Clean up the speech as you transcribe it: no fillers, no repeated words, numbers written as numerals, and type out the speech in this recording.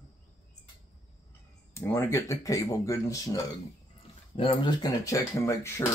You want to get the cable good and snug. Then I'm just going to check and make sure.